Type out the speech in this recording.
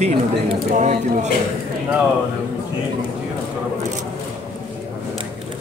Dentro, chi lo sa. No, mi giro ancora più.